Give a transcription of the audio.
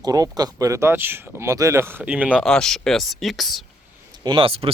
Коробках передач, моделях именно HSX у нас.